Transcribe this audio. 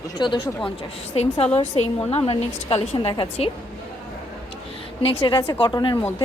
1450, same salwar same ওড়না। আমরা next collection দেখাচ্ছি। নেক্সট এটা আছে কটনের মধ্যে।